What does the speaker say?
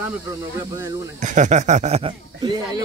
Pero me lo voy a poner el lunes.